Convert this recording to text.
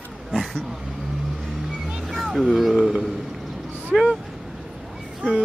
Goed. Zo.